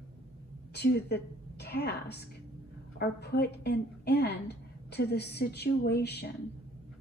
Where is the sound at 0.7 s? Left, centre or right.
Left.